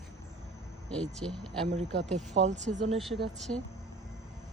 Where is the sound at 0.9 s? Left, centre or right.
Centre.